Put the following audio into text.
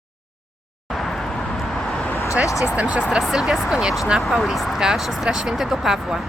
Cześć, jestem siostra Sylwia Skonieczna, paulistka, siostra świętego Pawła.